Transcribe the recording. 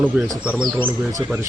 ഉപയോഗിച്ച്, thermal drone ഉപയോഗിച്ച്.